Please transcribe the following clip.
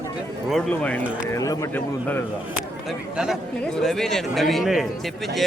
రోడ్లు మా ఇల్లు ఎల్లమ్మ టెంపుల్ ఉందా లేదా? రవి, నాన్న, నువ్వు రవి, నేను కవి. ఇల్లే. చెప్పింది.